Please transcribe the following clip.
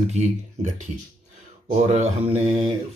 की गट्ठी। और हमने।